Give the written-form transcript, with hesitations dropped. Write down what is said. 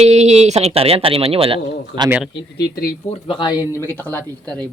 Isang hektarya, taniman nyo, wala? Oo. Ah, meron. Hindi 3/4, baka hindi makita kalati hektare.